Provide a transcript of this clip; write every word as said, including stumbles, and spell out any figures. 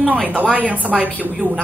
หน่อยแต่ว่ายังสบายผิวอยู่นะ